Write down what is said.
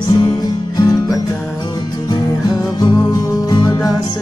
बताओ तुम्हें हाँ वो।